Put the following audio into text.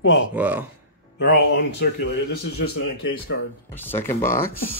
Well, they're all uncirculated. This is just an encased card. Second box.